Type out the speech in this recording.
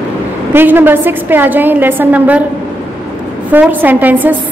Page number 6 पे आ जाएं, lesson number 4 sentences.